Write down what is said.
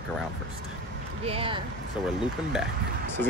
Around first. Yeah. So we're looping back. This is